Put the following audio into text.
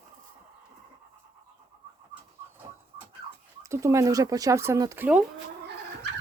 Тут у мене вже почався надкльов.